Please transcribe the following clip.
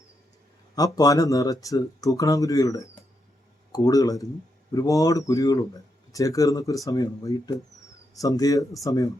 ആ പന നിറച്ച് തൂക്കണാങ്കുരുവികളുടെ കൂടുകളായിരുന്നു. ഒരുപാട് കുരുവികളുണ്ടായിരുന്നു. ചേക്കേറുന്നൊക്കെ ഒരു സമയമാണ്, വൈകിട്ട് സന്ധ്യ സമയമാണ്.